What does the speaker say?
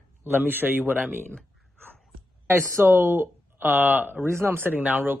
Let me show you what I mean. Guys, so, reason I'm sitting down real